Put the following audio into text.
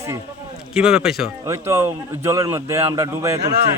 কিভাবে পাইছো? ওই তো জলের মধ্যে আমরা ডুবাই তুলছি।